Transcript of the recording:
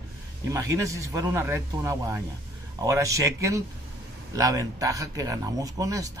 Imagínense si fuera una recta, una guadaña. Ahora chequen la ventaja que ganamos con esta.